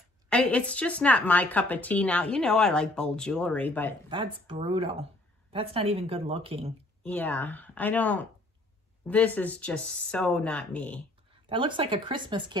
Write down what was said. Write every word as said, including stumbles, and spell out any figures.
I, it's just not my cup of tea now. You know I like bold jewelry, but that's brutal. That's not even good looking. Yeah, I don't, this is just so not me. That looks like a Christmas cake.